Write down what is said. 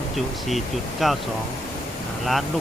จุ 4.92 ล้านลูก